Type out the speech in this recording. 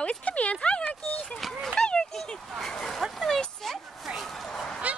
Always commands. Hi, Herky. Hi, Herky. Hercules, sit.